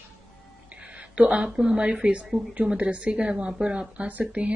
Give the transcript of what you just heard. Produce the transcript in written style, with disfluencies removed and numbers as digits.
तो आप हमारे फेसबुक जो मदरसे का है वहाँ पर आप आ सकते हैं।